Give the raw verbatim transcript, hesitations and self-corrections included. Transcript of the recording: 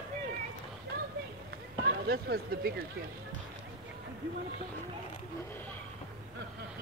Well, this was the bigger kid. Did you want to put your eggs in here?